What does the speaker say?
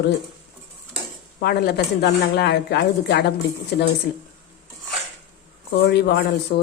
வாணலில் பிசைஞ்சு தந்தாங்களா அழுதுக்கு அடம் பிடிக்கும் சின்ன வயசில். கோழி வாணல் சோறு.